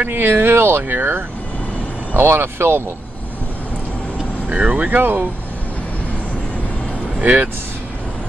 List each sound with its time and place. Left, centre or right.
0.1 s speech: right
4.5 s speech: right
7.2 s speech: right